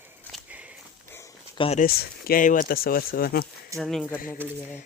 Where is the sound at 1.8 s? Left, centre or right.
Left.